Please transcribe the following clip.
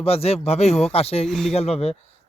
বা যেভাবেই হোক আসে ইলিগালভাবে।